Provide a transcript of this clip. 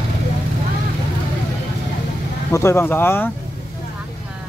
Mawtawi bangzah a?